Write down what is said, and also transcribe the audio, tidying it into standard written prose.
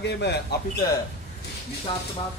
වගේම අපිට නිශාන්ත.